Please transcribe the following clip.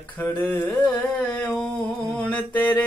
खड़े होन तेरे।